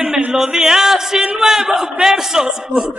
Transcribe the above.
Melodías y nuevos versos.